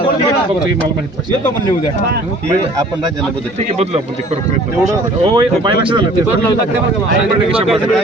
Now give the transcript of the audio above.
ठीक आहे, बघतो, हे मला माहित नाही. येतो म्हणजे उद्या. हे आपण राज्याला बदल. ठीक आहे, बदलू आपण, ते करू प्रयत्न. हो, माझ्या लक्षात आलं ते. 100%, 100%.